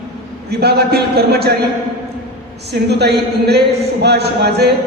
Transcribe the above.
विभागातील कर्मचारी सिंधुताई इंगळे, सुभाष वाजे.